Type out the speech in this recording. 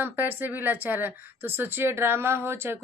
पैर से भी लाचार है। तो सोचिए ड्रामा हो चाहे।